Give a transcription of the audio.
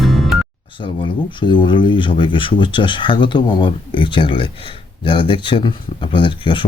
আসসালামু আলাইকুম সুধী মণ্ডলী, সবাইকে শুভেচ্ছা, স্বাগতম আমার এই চ্যানেলে। যারা দেখছেন আপনাদেরকে।